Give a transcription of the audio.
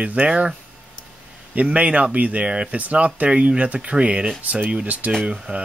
There. It may not be there. If it's not there, you would have to create it. So you would just do